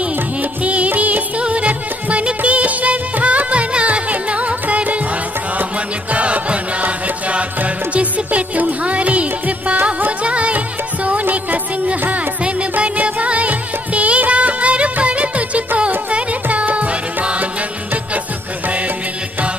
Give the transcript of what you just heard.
है तेरी सूरत, मन की श्रद्धा बना है नौकर, आस्था मन का बना है चाकर। जिस पे तुम्हारी कृपा हो जाए, सोने का सिंहासन बनवाए, तेरा अर्पण तुझको करता। परमानंद का सुख है मिलता।